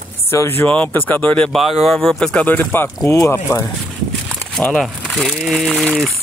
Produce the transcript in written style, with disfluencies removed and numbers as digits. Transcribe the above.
Seu João, pescador de bagre, agora virou pescador de pacu, rapaz. Olha lá.